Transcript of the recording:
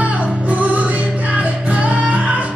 Ooh, you got it all.